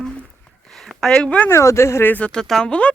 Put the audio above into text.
А якби не одегриза, то там було б.